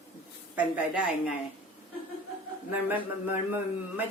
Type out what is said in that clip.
เป็นไปได้ไง มันไม่